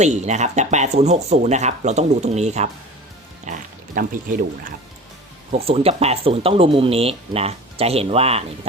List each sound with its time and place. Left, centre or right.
0.0 s speech: right
5.5 s speech: right